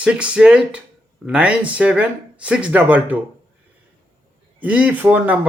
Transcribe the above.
6897622 ఈ phone number.